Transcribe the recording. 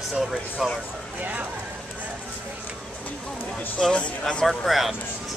Celebrate the color. Hello, I'm Mark Brown.